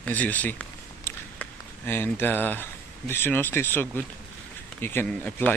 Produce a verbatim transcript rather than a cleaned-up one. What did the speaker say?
As you see. And uh, this university is so good. You can apply.